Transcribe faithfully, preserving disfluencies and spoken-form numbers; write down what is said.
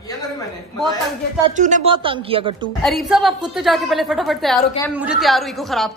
बहुत तंग किया चाचू ने, बहुत तंग किया गट्टू। अरीब साहब आप खुद तो जाके पहले फटाफट तैयार हो के आए, मुझे तैयार हुई को खराब।